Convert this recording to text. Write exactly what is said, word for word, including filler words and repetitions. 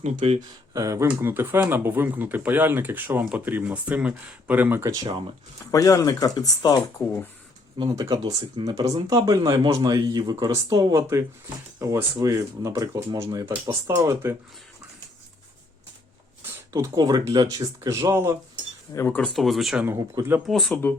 Вимкнути фен або вимкнути паяльник, якщо вам потрібно, з цими перемикачами. Паяльника підставку, вона така досить непрезентабельна, і можна її використовувати. Ось ви, наприклад, можна її так поставити. Тут коврик для чистки жала. Я використовую звичайну губку для посуду.